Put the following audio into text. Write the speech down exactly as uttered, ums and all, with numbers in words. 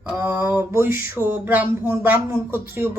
বৈশ্য, ব্রাহ্মণ, ব্রাহ্মণ ক্ষত্রিয়।